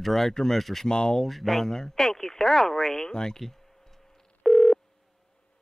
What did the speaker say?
Director, Mr. Smalls, down there. Thank you, sir. I'll ring. Thank you.